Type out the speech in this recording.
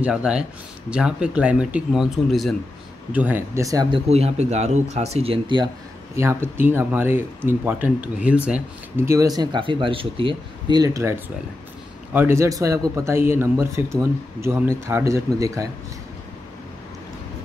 ज़्यादा है, जहाँ पे climatic monsoon reason जो है, जैसे आप देखो यहाँ पे गारो, खासी, जैंतिया, यहाँ पे तीन हमारे इंपॉर्टेंट हिल्स हैं जिनकी वजह से यहाँ काफ़ी बारिश होती है, ये लेटराइट सॉइल है। और डेजर्ट सॉइल आपको पता ही है, number fifth one जो हमने थार डेजर्ट में देखा है।